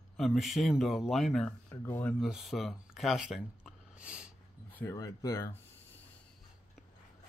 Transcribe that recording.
I machined a liner to go in this casting. You see it right there.